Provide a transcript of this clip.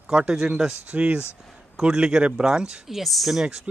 Cottage Industries Kudligere branch. Yes. Can you explain?